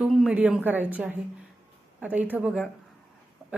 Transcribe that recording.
To medium करायची आहे. आता इथं बघा.